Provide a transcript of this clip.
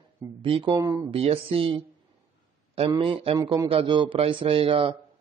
BCom, BSc, MA, MCom का जो price रहेगा।